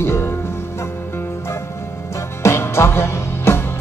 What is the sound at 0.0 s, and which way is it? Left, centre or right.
Music, left.